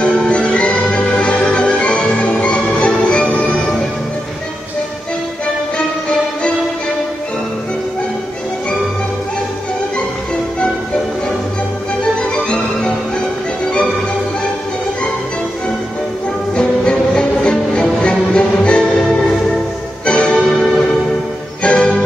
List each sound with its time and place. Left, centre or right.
0.0 s music: left
12.2 s music: centre
16.5 s music: centre
20.1 s music: left
21.6 s music: centre